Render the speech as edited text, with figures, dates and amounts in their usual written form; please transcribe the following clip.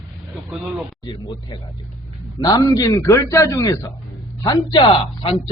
또 그늘로 질 못해가지고 남긴 글자 중에서 한자, 산자.